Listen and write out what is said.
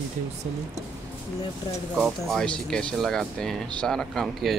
थे उससे। Left right का होता है। कॉफ आईसी कैसे लगाते हैं, सारा काम किया।